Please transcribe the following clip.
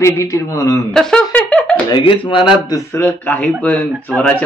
Edited म्हणून. लगेच मनात दुसरं काही पण चोराच्या.